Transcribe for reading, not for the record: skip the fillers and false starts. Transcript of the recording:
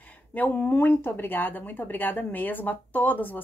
Meu muito obrigada, muito obrigada mesmo a todos vocês.